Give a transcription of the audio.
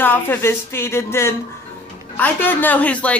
Off of his feet, and then I didn't know his leg.